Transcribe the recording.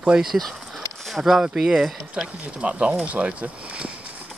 Places. I'd rather be here. I'm taking you to McDonald's later.